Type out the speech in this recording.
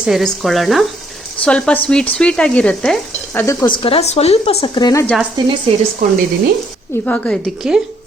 ಸೇರಿಸ್ಕೊಳ್ಳೋಣ. ಸ್ವಲ್ಪ ಸ್ವೀಟ್ ಸ್ವೀಟಾಗಿರುತ್ತೆ, ಅದಕ್ಕೋಸ್ಕರ ಸ್ವಲ್ಪ ಸಕ್ಕರೆನ ಜಾಸ್ತಿನೇ ಸೇರಿಸ್ಕೊಂಡಿದ್ದೀನಿ. ಇವಾಗ ಇದಕ್ಕೆ